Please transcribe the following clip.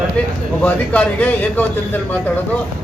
ಒಬ್ಬ ಅಧಿಕಾರಿಗೆ ಏಕವಚನದಲ್ಲಿ ಮಾತಾಡೋದು.